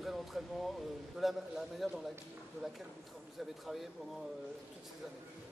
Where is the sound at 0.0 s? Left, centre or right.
Centre.